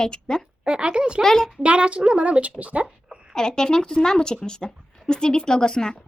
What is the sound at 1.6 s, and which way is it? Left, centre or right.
Speech, right.